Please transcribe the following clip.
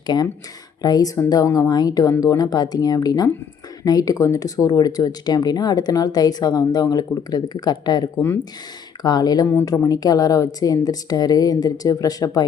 இருக்கேன். ரைஸ் வந்து அவங்க வாங்கிட்டு வந்தோன்னே பார்த்தீங்க அப்படின்னா நைட்டுக்கு வந்துட்டு சோறு வடித்து வச்சுட்டேன் அப்படின்னா அடுத்த நாள் தயிர் சாதம் வந்து அவங்களுக்கு கொடுக்குறதுக்கு கரெக்டாக இருக்கும். காலையில் 3:30 மணிக்கு அலாரம் வச்சு எந்திரிச்சிட்டாரு. எந்திரிச்சு ஃப்ரெஷ்அப்.